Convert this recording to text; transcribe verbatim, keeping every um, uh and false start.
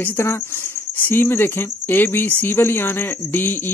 इसी तरह सी में देखें, A B C वाली आन है, डी ई।